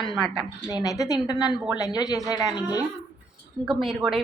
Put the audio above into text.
అనమాట. నేనైతే తింటున్నాను బోల్డ్ ఎంజాయ్ చేసేయడానికి. ఇంకా మీరు కూడా.